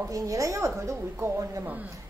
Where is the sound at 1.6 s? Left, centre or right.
Centre.